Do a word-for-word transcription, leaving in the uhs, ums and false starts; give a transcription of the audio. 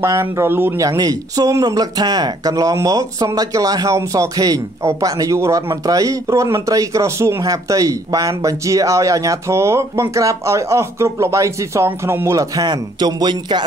បានរលូនយ៉ាងនេះ។ សូមរំលឹកថា កន្លងមកសម្ដេចក្រឡាហោមសខេង ឧបនាយករដ្ឋមន្ត្រី រដ្ឋមន្ត្រីក្រសួងមហាផ្ទៃ បានបញ្ជាឲ្យអាជ្ញាធរបង្ក្រាបឲ្យអស់គ្រប់ល្បែងស៊ីសងក្នុងមូលដ្ឋាន។ ជុំវិញករ